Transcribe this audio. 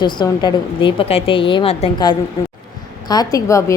చూస్తూ ఉంటాడు. దీపక్ అయితే ఏం అర్థం కాదు. కార్తీక్ బాబు.